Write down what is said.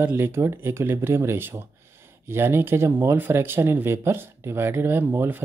Liquid equilibrium ratio, यानी कि जब mole fraction in vapours divided by mole।